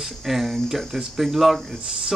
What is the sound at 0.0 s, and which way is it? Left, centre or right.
Speech, centre.